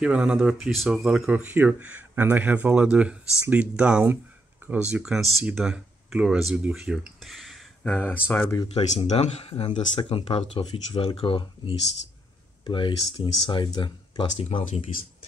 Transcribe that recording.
Here and another piece of Velcro here, and I have already slid down because you can see the glue residue here. So I'll be replacing them, and the second part of each Velcro is placed inside the plastic mounting piece.